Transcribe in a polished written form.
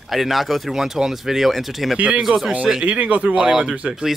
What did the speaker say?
I did not go through one toll in this video. Entertainment purposes only. He didn't go through one, he went through six. Please.